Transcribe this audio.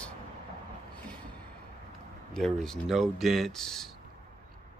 There is no dents,